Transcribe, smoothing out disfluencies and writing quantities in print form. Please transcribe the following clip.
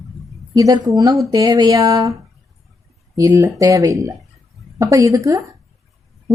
இதற்கு உணவு தேவையா? இல்லை, தேவையில்லை. அப்போ இதுக்கு